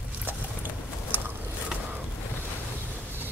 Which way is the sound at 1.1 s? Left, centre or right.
Right.